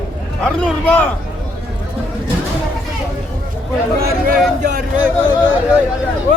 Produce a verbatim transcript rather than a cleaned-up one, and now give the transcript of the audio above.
அறுநூறு ரூபாய்.